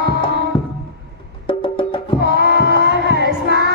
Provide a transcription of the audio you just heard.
For her smile.